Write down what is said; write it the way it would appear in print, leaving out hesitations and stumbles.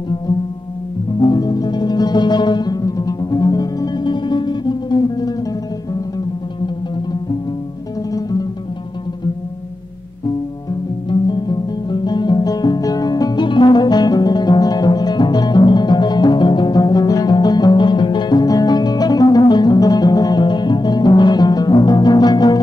(no speech)